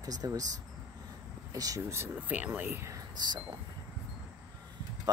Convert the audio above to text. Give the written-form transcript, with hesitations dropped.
Because there was issues in the family, so.